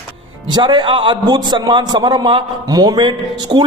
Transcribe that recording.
જ્યારે આ અદ્ભુત સન્માન સમારંભમાં મોમેન્ટ સ્કૂલ.